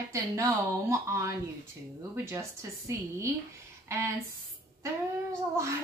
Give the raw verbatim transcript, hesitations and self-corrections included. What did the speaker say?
Typed in gnome on YouTube just to see, and there's a lot.